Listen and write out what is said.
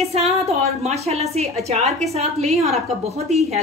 साथ और माशाल्लाह से अचार के साथ लें और आपका बहुत ही।